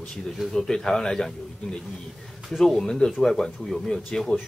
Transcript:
悉的，就是说对台湾来讲有一定的意义，就是说我们的驻外馆处有没有接获？